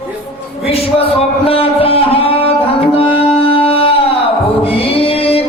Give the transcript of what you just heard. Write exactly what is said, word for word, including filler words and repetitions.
विश्व स्वप्नाचा हा धंदा भोगी.